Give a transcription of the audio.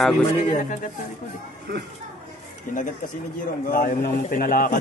Mali yan. Kinagat kasi ni Jerome. Tayo nang pinalakad.